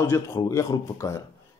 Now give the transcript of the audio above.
يخرج في القاهرة.